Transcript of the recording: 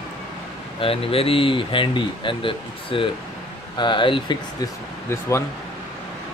and very handy, and it's I'll fix this one.